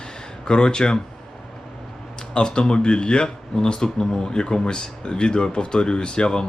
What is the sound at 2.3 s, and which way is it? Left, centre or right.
Speech, left.